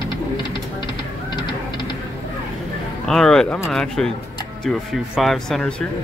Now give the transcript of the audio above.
All right, I'm going to actually do a few 5 centers here.